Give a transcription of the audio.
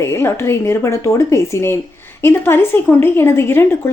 Lottery நிறுவனத்தோடு பேசினேன். இந்த பரிசை கொண்டு எனது 2